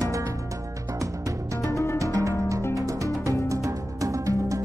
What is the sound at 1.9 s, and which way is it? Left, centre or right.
Music, right.